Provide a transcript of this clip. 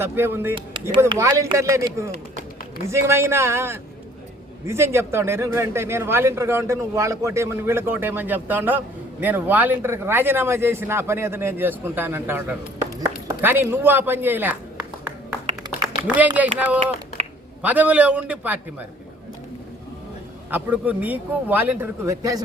తప్పే ఉంది. ఇప్పుడు వాలంటీర్లే నీకు నిజమైన నిజం చెప్తా ఉండే. ఎందుకంటే నేను వాలంటీర్గా ఉంటే నువ్వు వాళ్ళ కోటేమని వీళ్ళ కోటేమని చెప్తా ఉండవు. నేను వాలంటీర్కి రాజీనామా చేసి నా పని ఏదో నేను చేసుకుంటానంటా ఉంటాడు. కానీ నువ్వు ఆ పని చేయలే. నువ్వేం చేసినావు? పదవిలో ఉండి పార్టీ మారిపోయావు. అప్పుడు నీకు వాలంటీర్కు వ్యత్యాసం.